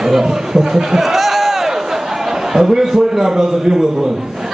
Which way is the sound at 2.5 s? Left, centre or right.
Centre.